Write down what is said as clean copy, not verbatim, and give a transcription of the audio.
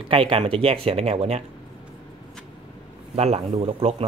ใกล้กันมันจะแยกเสียงได้ไงวะเนี่ย ด้านหลังดูรกๆเนาะ